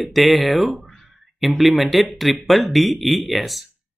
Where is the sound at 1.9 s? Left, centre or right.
Centre.